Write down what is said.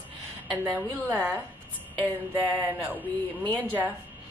And then we left, and then me and Jeff